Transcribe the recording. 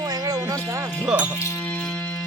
எங்களை உணர்த்தான்.